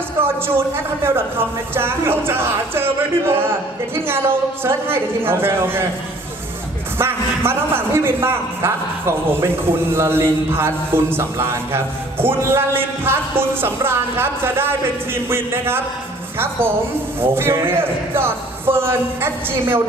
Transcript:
june@hotmail.com นะจ๊ะ เราจะหาเจอไหมพี่โบ เดี๋ยวทีมงานเรา search ให้ เดี๋ยวทีมงาน โอเค โอเค มาทางฝั่งพี่วินบ้าง ครับ ของผมเป็นคุณลลินพัฒน์บุญสำราญครับ คุณลลินพัฒน์บุญสำราญครับ จะได้เป็นทีมวินนะครับ ครับผม โอเค furious.fern@gmail.